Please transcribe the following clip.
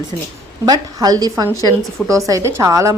But haldi functions photos అయితే చాలా.